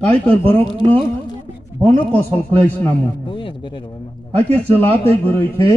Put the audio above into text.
Kaitor borokno bono kosol khlai snamo. Hakhe chwla tei bwrwi khe.